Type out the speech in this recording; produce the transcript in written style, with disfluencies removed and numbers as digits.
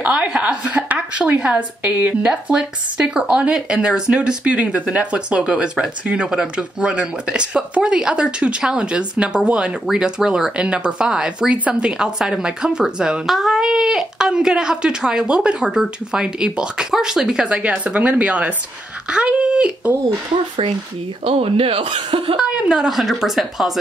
I have actually has a Netflix sticker on it, and there is no disputing that the Netflix logo is red, so you know what, I'm just running with it. But for the other two challenges, number 1, read a thriller, and number 5, read something outside of my comfort zone, I am gonna have to try a little bit harder to find a book. Partially because I guess, if I'm gonna be honest, oh, poor Frankie. Oh no. I am not 100% positive.